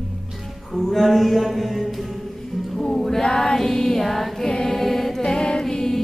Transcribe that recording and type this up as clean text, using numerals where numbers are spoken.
Juraría que te Juraría que te vi.